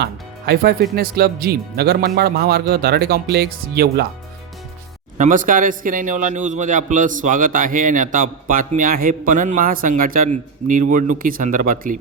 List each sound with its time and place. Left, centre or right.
0.0 s a man's voice: right
5.1 s a man's voice: right